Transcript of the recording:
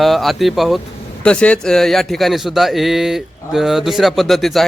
आती पाहोत. तसेच या ठिकाणी सुद्धा हे दुसऱ्या पद्धतीचं आहे.